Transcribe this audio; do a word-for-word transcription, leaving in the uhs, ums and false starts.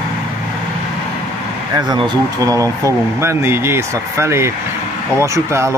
Ezen az útvonalon fogunk menni, így észak felé. A vasútállomás.